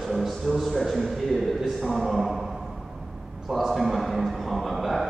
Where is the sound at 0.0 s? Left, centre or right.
Centre.